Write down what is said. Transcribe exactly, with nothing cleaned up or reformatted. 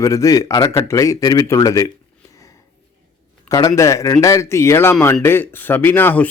விருது அறக்கட்டளை தெரிவித்துள்ளது. கடந்த ரெண்டாயிரத்தி ஏழாம் ஆண்டு சபீனா.